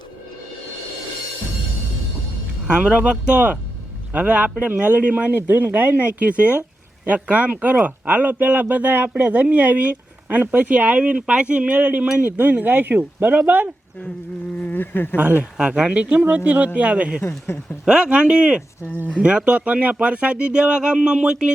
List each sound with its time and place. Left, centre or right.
2.6 s speech: right
14.6 s speech: left
15.1 s speech: right
15.5 s speech: centre
17.4 s speech: left
17.8 s speech: centre